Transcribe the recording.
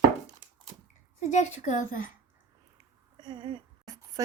Sıcak çikolata.